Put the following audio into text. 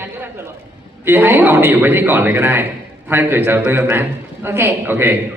พี่ให้เอาหนีบไว้ที่ก่อนเลยก็ได้ ถ้าเกิดจะเริ่มนะ โอเค โอเค